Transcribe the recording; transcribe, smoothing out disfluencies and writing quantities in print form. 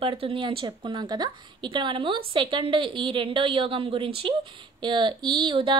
పడుతుంది అని చెప్పుకున్నాం కదా. ఇక్కడ మనము సెకండ్ ఈ రెండో యోగం గురించి ఈ.